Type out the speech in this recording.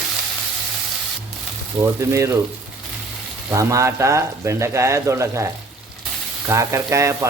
కొత్తిమీర, టమాటా, బెండకాయ, దొండకాయ, కాకరకాయ.